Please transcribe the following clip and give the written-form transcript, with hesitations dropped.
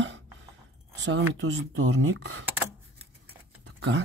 Слагаме този дорник. Така.